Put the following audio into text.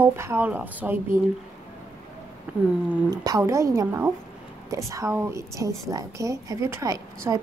Whole pile of soybean powder in your mouth. That's how it tastes like, okay? Have you tried soy?